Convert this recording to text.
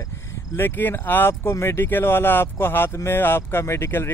लेकिन आपको मेडिकल वाला आपको हाथ में आपका मेडिकल।